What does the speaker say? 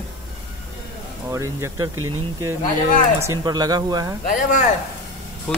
और injector cleaning के लिए मशीन पर लगा हुआ है। फुल।